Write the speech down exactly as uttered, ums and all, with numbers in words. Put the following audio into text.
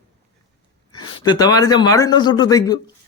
તો તમારે જેમ મારું ન છૂટું થઈ ગયું.